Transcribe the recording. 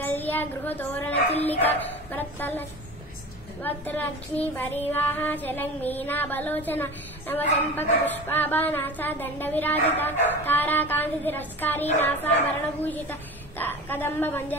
గృహతోరణ చిల్లిక వక్త్రలక్ష్మీ పరివాహ చలంగ్ Meena బలోచన నవచంపక పుష్పాభా NASA దండ విరాజిత తారాకాంతి తిరస్కారి నాసాభరణ భూషిత కదంబ.